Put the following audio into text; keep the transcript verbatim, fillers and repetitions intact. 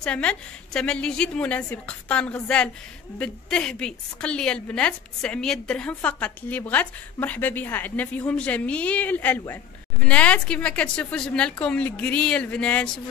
الثمن الثمن اللي جد مناسب. قفطان غزال بالذهبي صقليه البنات ب تسعمية درهم فقط. اللي بغات مرحبا بها، عندنا فيهم جميع الألوان. البنات كيف ما كتشوفوا جبنا لكم ال gris البنات، شوفوا.